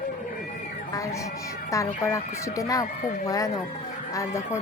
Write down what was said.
আর তারকা রাক্ষসীটা না খুব ভয়ানক। আর দেখো।